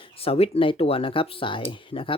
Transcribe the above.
สวิตช์ในตัวนะครับสายนะครับ